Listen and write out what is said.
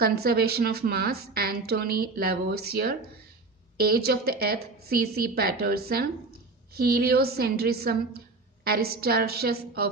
Conservation of mass, Antoine Lavoisier. Age of the Earth, C.C. Patterson. Heliocentrism, Aristarchus of